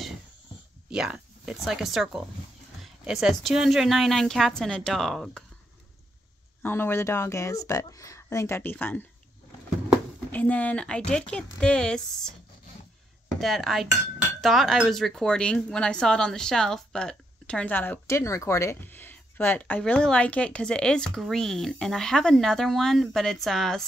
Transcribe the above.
Yeah, it's like a circle. It says 299 cats and a dog. I don't know where the dog is, but I think that'd be fun. And then I did get this that I thought I was recording when I saw it on the shelf, but turns out I didn't record it. But I really like it because it is green. And I have another one, but it's a